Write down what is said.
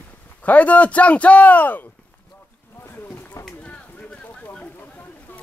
가이드 짱짱!